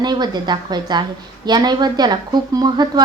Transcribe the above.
नैवेद्य दाखवायचा आहे. या नैवेद्याला खूप महत्त्व.